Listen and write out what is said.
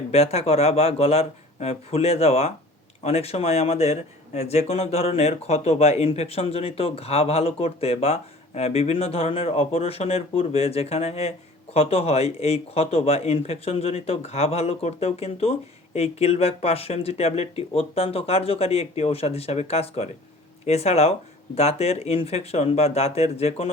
ব্যথা করা বা গলার ফুলে যাওয়া, অনেক সময় আমাদের যে কোনো ধরনের ক্ষত বা ইনফেকশনজনিত ঘা ভালো করতে বা বিভিন্ন ধরনের অপারেশনের পূর্বে যেখানে ক্ষত হয়, এই ক্ষত বা ইনফেকশনজনিত ঘা ভালো করতেও কিন্তু এই কিলব্যাক 500 mg ট্যাবলেটটি অত্যন্ত কার্যকারী একটি ঔষধ হিসাবে কাজ করে। এছাড়াও দাঁতের ইনফেকশন বা দাঁতের যে কোনো